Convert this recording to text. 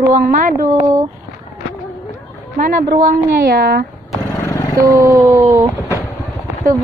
Beruang madu. Mana beruangnya ya? Tuh. Tuh.